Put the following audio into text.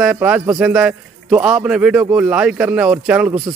आए, प्राइस पसंद आए तो आपने वीडियो को लाइक करना है और चैनल को।